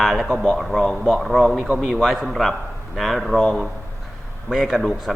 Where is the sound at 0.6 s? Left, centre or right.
Centre.